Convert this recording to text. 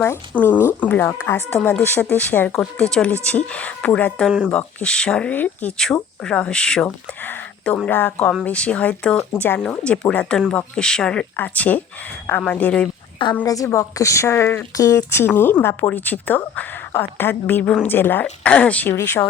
My mini blog. আজ তোমাদের সাথে শেয়ার করতে চলেছি পুরাতন বক্রেশ্বরের কিছু রহস্য। তোমরা কম বেশি হয়তো জানো যে পুরাতন বক্রেশ্বর আছে আমাদের ওই, আমরা যে বক্রেশ্বরকে চিনি বা পরিচিত, অর্থাৎ বীরভূম জেলার সিউড়ি শহর।